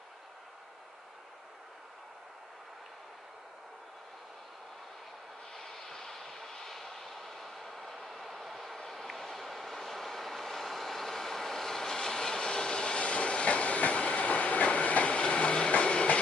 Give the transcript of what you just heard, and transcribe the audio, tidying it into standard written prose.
(no speech)